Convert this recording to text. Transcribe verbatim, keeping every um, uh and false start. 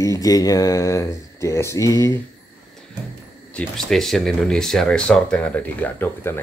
I G-nya J S I, Jeep Station Indonesia Resort yang ada di Gadog. Kita naik.